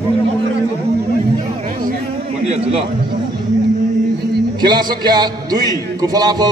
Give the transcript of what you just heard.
भनिहाल्छु ल। खेला संख्या 2 को फलाफल।